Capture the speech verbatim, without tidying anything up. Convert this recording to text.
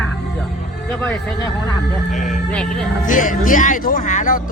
จะไปใส่ในห้องน้ำเด้อ เออ แรกเลย ที่ที่ไอ้โทรหาเรา